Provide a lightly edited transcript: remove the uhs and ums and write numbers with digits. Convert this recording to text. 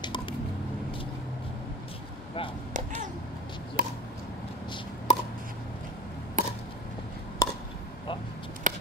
Down.